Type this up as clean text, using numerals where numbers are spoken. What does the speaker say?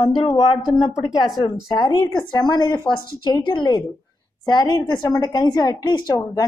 మందులు వాడుతున్నప్పటికీ అసలు శారీరక శ్రమ అనేది ఫస్ట్ చేయటం లేదు. శారీరక శ్రమ అంటే కనీసం అట్లీస్ట్ ఒక గంట.